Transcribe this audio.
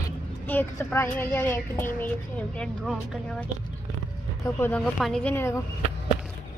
एक तो पुरानी वाली और एक नई मेरी favourite brown colour वाली। तो पौधों को पानी देने लगा।